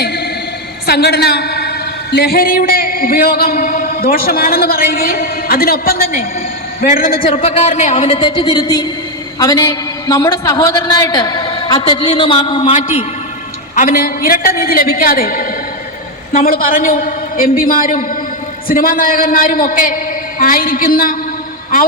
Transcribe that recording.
സംഘടന ലഹരിയുടെ ഉപയോഗം ദോഷമാണെന്ന് പറയുകയും അതിനൊപ്പം തന്നെ വേടനെന്ന ചെറുപ്പക്കാരനെ അവന്റെ തെറ്റ് തിരുത്തി അവനെ നമ്മുടെ സഹോദരനായിട്ട് ആ തെറ്റിൽ നിന്ന് മാറ്റി അവന് ഇരട്ട നീതി ലഭിക്കാതെ നമ്മൾ പറഞ്ഞു, എംപിമാരും സിനിമാ നായകന്മാരും ഒക്കെ ആയിരിക്കുന്ന ആ.